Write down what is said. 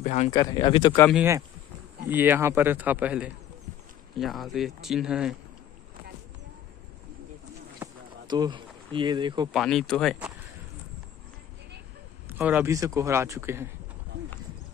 भयंकर है, अभी तो कम ही है। ये यहाँ पर था पहले, यहाँ से चिन्ह है। तो ये देखो पानी तो है और अभी से कोहरा चुके हैं।